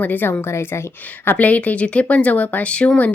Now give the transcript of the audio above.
जाऊन करायचं आहे. आपल्या इथे जिथे पण जवळपास शिवमंदिर.